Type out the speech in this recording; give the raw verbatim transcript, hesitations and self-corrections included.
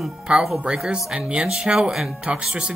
Powerful breakers, and Mienshao and Toxtricity.